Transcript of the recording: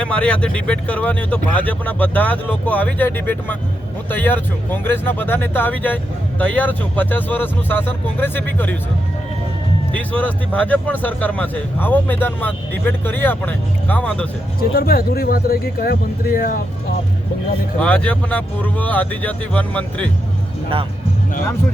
મારી સાથે ડિબેટ કરવાની હોય તો ભાજપના બધા જ લોકો આવી જાય ડિબેટમાં, હું તૈયાર છું. કોંગ્રેસના બધા નેતા આવી જાય, તૈયાર છું. 50 વર્ષનું શાસન કોંગ્રેસે બી કર્યું છે, 30 વર્ષથી ભાજપ પણ સરકારમાં છે. આવો મેદાનમાં ડિબેટ કરીએ આપણે, કાં વાંધો છે? ચૈતરભાઈ, અધૂરી વાત રહી ગઈ, કયા મંત્રીએ આ બંગલાને ખરીદ્યા? ભાજપના પૂર્વ આદિજાતિ વન મંત્રી. નામ શું?